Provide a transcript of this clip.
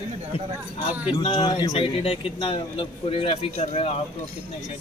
आप कितना एक्साइटेड है, कितना मतलब कोरियोग्राफी कर रहे हो आप तो कितना एक्साइटेड?